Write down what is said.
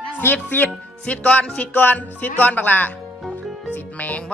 ซิด ซิด ซิดก่อน ซิดก่อน ซิดก่อนบักหล่า ซิดแมงบ